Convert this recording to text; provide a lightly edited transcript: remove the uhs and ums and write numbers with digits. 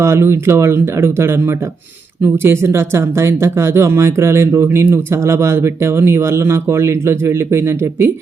బాలు ఇంట్లో వాళ్ళని అడుగుతాడనమాట. నువ్వు చేసిన రచ్చ అంతా ఇంత కాదు, అమాయకురాలైన రోహిణిని నువ్వు చాలా బాధ పెట్టావు, నీ వల్ల నా కోడలు ఇంట్లోంచి వెళ్ళిపోయిందని చెప్పి.